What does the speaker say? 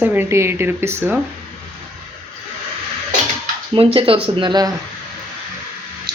70-80 rupees. ಮುಂಚೆ ತೋರಿಸಿದ್ನಲ್ಲ.